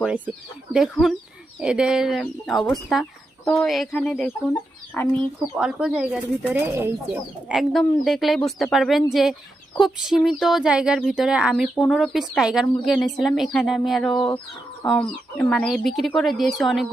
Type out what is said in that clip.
করেছি। দেখুন এদের অবস্থা। তো এখানে দেখুন আমি খুব অল্প জায়গার ভিতরে, এই যে একদম দেখলেই বুঝতে পারবেন যে খুব সীমিত জায়গার ভিতরে আমি 15 পিস টাইগার মুরগি এনেছিলাম। এখানে আমি আরও মানে বিক্রি করে দিয়েছি অনেক।